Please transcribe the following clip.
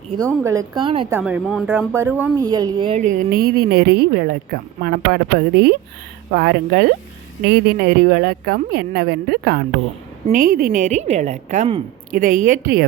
இது உங்களுக்கான தமிழ் மூன்றாம் பருவம் இயல் 7 நீதிநெறி விளக்கம் மனப்பாட பகுதி. வாருங்கள், நீதிநெறி விளக்கம் என்னவென்று காண்போம். நீதிநெறி விளக்கம் இதை இயற்றிய.